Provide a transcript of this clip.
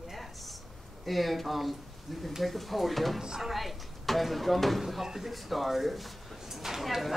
Yes. And you can take the podium. All right. And the drum majors will help to get started. Okay.